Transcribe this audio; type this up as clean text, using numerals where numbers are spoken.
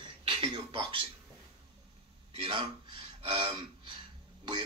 King of boxing. You know? We